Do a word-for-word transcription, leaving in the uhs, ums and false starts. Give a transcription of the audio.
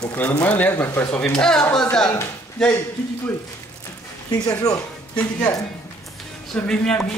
Procurando maionese, mas parece só vem É, rapaziada. E aí, o que que foi? Quem você achou? Quem que quer? Chamei minha amiga.